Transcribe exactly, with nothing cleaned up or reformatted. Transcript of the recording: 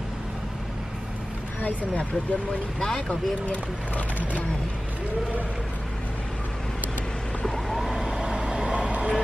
ហើយសម្រាប់រថយន្តមួយនេះដែរក៏វាមានទូទឹកកកដែរ។